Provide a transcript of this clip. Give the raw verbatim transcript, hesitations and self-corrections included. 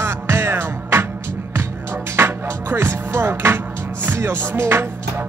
I am crazy funky, C L Smooth.